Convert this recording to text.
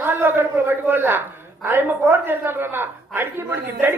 కాల్లో కడుపులో పట్టుకోవాలా. ఆయమ్మ కోడి చేస్తాను అడిగి ఇప్పటికి.